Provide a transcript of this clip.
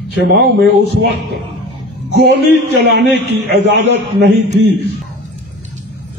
सीमाओं में उस वक्त गोली चलाने की इजाजत नहीं थी।